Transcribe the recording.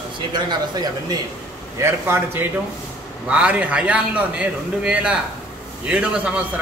శీఘ్రంగా వస్తాయి. అవన్నీ ఏర్పాటు చేయటం వారి హయాంలోనే 2007వ సంవత్సరం.